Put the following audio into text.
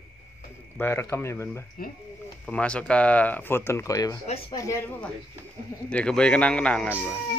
Bah, rekam ya, Ban, Bah. Pemasok ka foto kok ya, Bah. Wes, padahal, Bah. Ya, ghâbây kenang-kenangan, Bah.